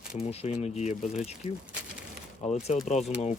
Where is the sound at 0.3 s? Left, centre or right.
Left.